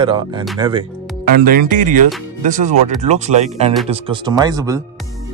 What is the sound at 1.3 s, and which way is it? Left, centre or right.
Speech, right.